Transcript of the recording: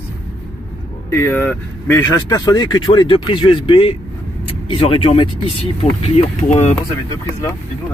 Et mais je reste persuadé que tu vois les deux prises USB, ils auraient dû en mettre ici pour le client, pour. Vous avez deux prises là et nous on